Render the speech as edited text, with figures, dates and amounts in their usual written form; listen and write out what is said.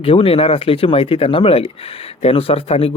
घेऊन येणार असल्याची माहिती त्यांना मिळाली. त्यानुसार स्थानिक.